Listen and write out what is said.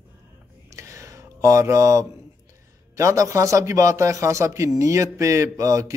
और जहाँ तक खान साहब की बात है, खान साहब की नीयत पे।